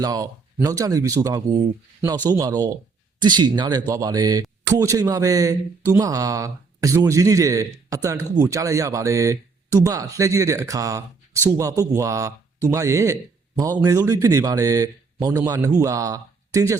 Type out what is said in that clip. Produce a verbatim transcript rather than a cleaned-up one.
လောက်နောက်ကျနေပြီဆိုတာကိုနောက်ဆုံးမှာတော့သိရှိနားလည်သွားပါတယ်ထိုအချိန်မှာပဲသူမဟာအလွန်ရင်းနှီးတဲ့အသံတစ်ခုကိုကြားလိုက်ရပါတယ်သူမလှည့်ကြည့်လိုက်တဲ့အခါအဆိုပါပုဂ္ဂိုလ်ဟာသူမရဲ့မောင်အငယ်ဆုံးလေးဖြစ်နေပါတယ်မောင်နှမနှစ်ဦးဟာတင်းကျပ်။